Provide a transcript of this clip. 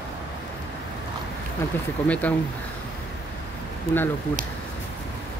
Antes que cometan una locura.